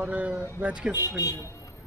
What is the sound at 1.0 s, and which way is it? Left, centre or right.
Speech, left.